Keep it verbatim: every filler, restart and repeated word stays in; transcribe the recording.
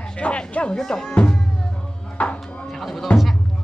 这我就找。